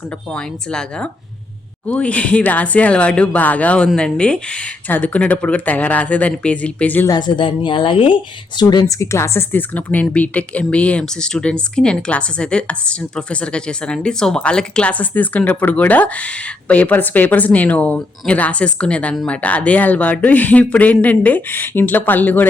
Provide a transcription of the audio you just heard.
Points లాగా. నాకు ఈ రాసే అలవాటు బాగా ఉందండి. చదువుకునేటప్పుడు కూడా తెగ రాసేదాన్ని, పేజీలు పేజీలు రాసేదాన్ని. అలాగే స్టూడెంట్స్కి క్లాసెస్ తీసుకున్నప్పుడు నేను BTech, MBA, MC స్టూడెంట్స్కి నేను క్లాసెస్ అయితే అసిస్టెంట్ ప్రొఫెసర్గా చేశానండి. సో వాళ్ళకి క్లాసెస్ తీసుకునేటప్పుడు కూడా పేపర్స్ పేపర్స్ నేను రాసేసుకునేదాన్ని అనమాట. అదే అలవాటు. ఇప్పుడు ఏంటంటే ఇంట్లో పనులు కూడా.